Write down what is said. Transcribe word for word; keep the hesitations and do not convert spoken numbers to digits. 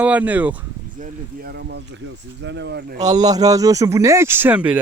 Var ne yok? Güzellik, yaramazlık yok. Sizde ne var ne yok? Allah razı olsun. Bu ne eksen böyle?